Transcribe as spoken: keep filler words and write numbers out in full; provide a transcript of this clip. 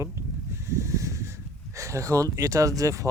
এখন এটার যে।